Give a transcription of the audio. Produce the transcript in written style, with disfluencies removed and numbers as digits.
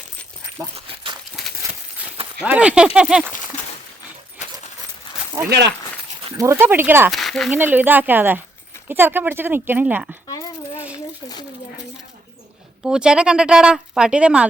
എന്നാടാ? മുറുക്ക പിടിക്കടാ, ഇങ്ങനെ ഇതാക്കാതെ. ഈ ചെറുക്കൻ പിടിച്ചിട്ട് നിക്കണില്ല. പൂച്ചേനെ കണ്ടിട്ടാടാ പട്ടിതേ.